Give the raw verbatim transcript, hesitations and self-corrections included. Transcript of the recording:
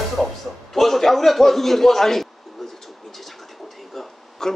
수는 없어. 도와줄게. 아, 우리가 도와줄게. 도와줄게. 아니. 은근슬쩍 민채 잠깐 데리고 올 테니까. 그럼.